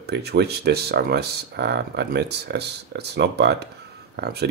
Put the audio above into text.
Page, which this I must admit, as it's not bad. So.